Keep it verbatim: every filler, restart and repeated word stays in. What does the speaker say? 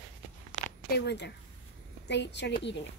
They went there. They started eating it.